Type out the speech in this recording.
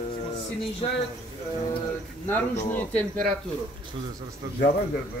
Снижает наружную температуру.